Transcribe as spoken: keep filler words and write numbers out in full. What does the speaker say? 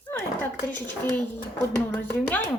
Ну і так трішечки її по дну розрівняю.